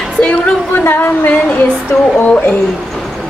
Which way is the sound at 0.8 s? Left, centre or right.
Left.